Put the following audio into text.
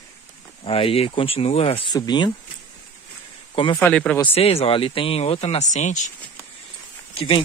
Aí continua subindo. Como eu falei pra vocês, ó, ali tem outra nascente que vem.